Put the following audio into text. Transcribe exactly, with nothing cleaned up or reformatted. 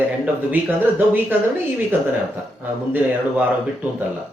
End of the week ಅಂದ್ರೆ, the weak ಅಂದ್ರೆ ಈ ವೀಕ್ ಅಂತಾನೆ ಅರ್ಥ. ಆ, ಮುಂದಿನ ಎರಡು ವಾರ ಬಿಟ್ಟು ಅಂತಲ್ಲ.